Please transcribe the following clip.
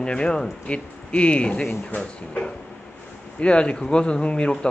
냐면 it is interesting. 이래야지 그것은 흥미롭다.